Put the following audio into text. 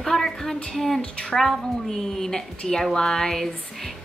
Potter content, traveling, DIYs,